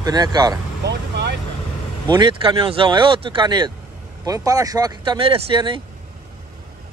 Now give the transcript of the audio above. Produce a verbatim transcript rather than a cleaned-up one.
Né, cara? Bom demais, cara. Bonito caminhãozão. É outro Canedo. Põe um para-choque que tá merecendo, hein?